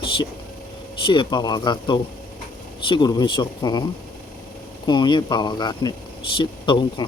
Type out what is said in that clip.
8 8ရဲ့ပါဝါက3 8ကိုတစ်ပွင့်လျှော့ခွန်ခွန်ရဲ့ပါဝါက2 8 3ခွန်။